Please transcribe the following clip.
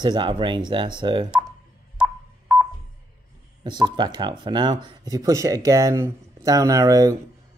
It says out of range there, so let's just back out for now. If you push it again, down arrow,